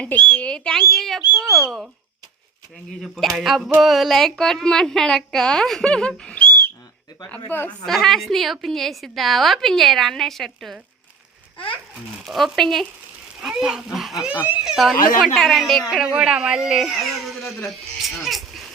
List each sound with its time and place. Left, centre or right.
0.0 s a woman's voice: centre
3.0 s a woman's voice: centre
7.3 s a woman's voice: left
7.9 s a woman's voice: centre
12.2 s a woman's voice: centre
13.4 s speech: centre
14.3 s speech: right
14.6 s a woman's voice: centre
15.9 s a woman's voice: centre